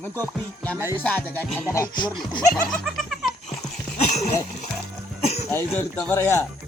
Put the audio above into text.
തൊപ്പി ഞാൻ മറ്റേ ഷാജഹാൻ എന്റെ ഹൈറ്റ് പറഞ്ഞു. പറയാ.